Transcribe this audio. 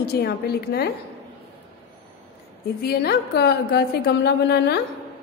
नीचे यहाँ पे लिखना है। इजी है ना ग से गमला बनाना।